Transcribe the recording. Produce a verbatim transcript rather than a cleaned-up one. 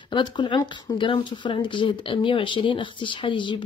راه كل عنق غرام متوفر عندك جهد مية وعشرين. أختي شحال يجيب؟